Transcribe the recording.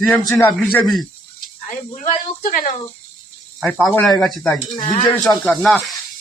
TMC না BJP. আরে ভুলভাল বকছো কেন? আমি পাগল হয়ে গেছি তাই। বিজেপি সরকার না।